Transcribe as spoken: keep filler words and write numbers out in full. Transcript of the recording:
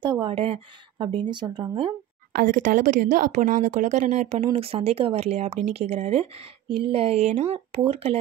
வாடை அப்படின்னு சொல்கிறாங்க. அதுக்கு தளபதி வந்து அப்போ நான் அந்த கொலைகாரனாக இருப்பேன்னு உனக்கு சந்தேகம் வரலையா அப்படின்னு கேட்குறாரு. இல்லை, ஏன்னா போர்க்கள.